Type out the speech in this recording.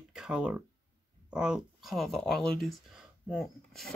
Color of the eyelid is more.